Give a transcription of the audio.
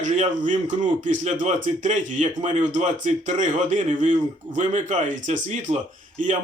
Же я ввімкну після 23, як в мене в 23 години вимикається світло, і я